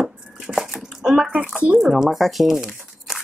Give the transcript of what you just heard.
Um macaquinho? É um macaquinho.